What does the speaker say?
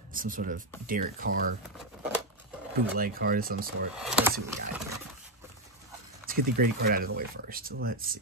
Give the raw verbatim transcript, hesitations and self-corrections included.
Some sort of Derek Carr bootleg card of some sort. Let's see what we got here. Let's get the graded card out of the way first. Let's see.